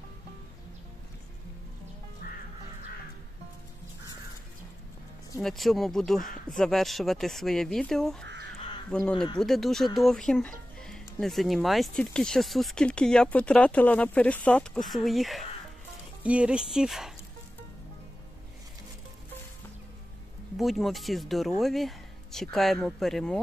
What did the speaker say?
На цьому буду завершувати своє відео. Воно не буде дуже довгим, не займає стільки часу, скільки я потратила на пересадку своїх ірисів. Будьмо всі здорові, чекаємо перемоги.